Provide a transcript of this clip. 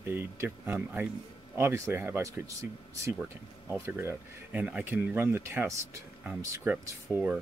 a different, I obviously have I2C working. I'll figure it out. And I can run the test scripts for